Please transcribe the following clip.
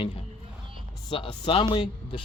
Самий.